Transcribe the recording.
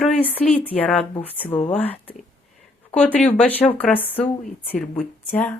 Слід я рад був цілувати, в котрій вбачав красу і ціль буття.